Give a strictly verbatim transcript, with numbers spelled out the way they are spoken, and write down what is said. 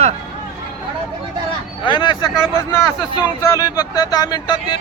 काय नाही, सकाळपासून असं सोंग चालू आहे, फक्त दहा मिनिटात.